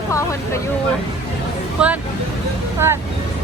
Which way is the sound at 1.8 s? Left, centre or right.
Centre.